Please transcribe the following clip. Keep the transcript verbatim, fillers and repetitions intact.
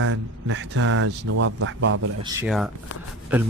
نحتاج نوضح بعض الأشياء.